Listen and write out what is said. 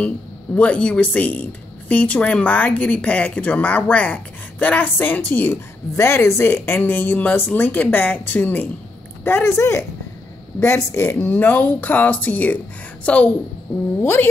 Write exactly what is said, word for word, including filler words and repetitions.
What you received, featuring my Giddy package or my rack that I send to you. That is it. And then you must link it back to me. That is it. That's it. No cost to you. So what do you